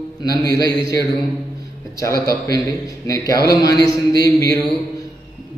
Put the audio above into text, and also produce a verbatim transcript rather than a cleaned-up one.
నన్ను ఇలా ఇది చేయడం చాలా తప్పండి. నేను కేవలం మానేసింది మీరు.